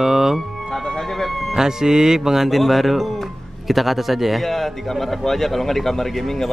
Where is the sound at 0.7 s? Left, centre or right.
Centre.